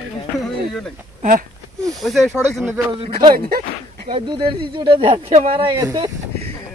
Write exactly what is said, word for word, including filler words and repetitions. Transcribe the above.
ওই যে সড়ক দুধের শিশুটা যাচ্ছে মারা গেছে।